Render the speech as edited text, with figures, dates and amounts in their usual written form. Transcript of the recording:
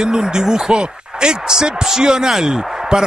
Un dibujo excepcional para